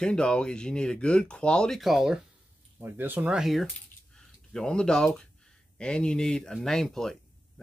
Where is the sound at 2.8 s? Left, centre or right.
Right.